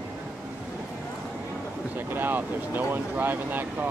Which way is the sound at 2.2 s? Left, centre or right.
Right.